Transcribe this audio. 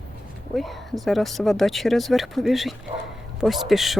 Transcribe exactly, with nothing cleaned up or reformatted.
Ой, зараз вода через верх побіжить. Поспішу.